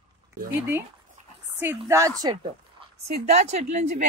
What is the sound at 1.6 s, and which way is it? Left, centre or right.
Speech, centre.